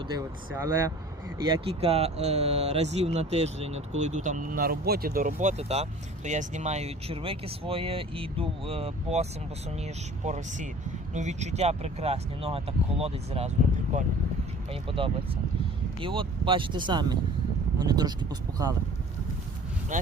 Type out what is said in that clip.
Подивитися, але я кілька разів на тиждень, от коли йду там на роботі, до роботи, та, то я знімаю червики свої і йду босим, босоніж по росі. Ну, відчуття прекрасні, нога так холодить зразу, ну прикольно, мені подобається. І от бачите самі, вони трошки поспухали.